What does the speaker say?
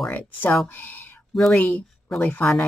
it. So really, really fun.